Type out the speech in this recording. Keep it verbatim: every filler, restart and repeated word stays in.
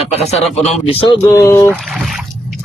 Napakasarap po ng bisogo.